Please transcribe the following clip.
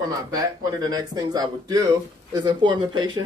For my back, one of the next things I would do is inform the patient.